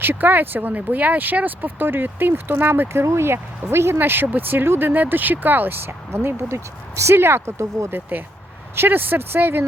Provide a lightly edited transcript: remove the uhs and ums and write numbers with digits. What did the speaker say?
Дочекаються вони, бо я ще раз повторюю, тим, хто нами керує, вигідно, щоб ці люди не дочекалися. Вони будуть всіляко доводити через серцеві.